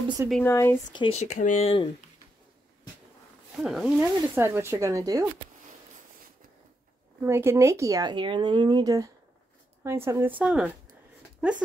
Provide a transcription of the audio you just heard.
This would be nice in case you come in and, I don't know, you never decide what you're going to do. You might get naked out here and then you need to find something to sauna. This